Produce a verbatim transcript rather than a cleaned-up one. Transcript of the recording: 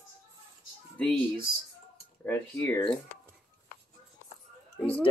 These right here, these mm-hmm.